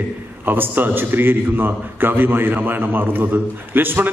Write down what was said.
അവസ്ഥ ചിത്രീകരിക്കുന്ന കാവ്യമായി രാമായണം മാറുന്നത്. ലക്ഷ്മണൻ.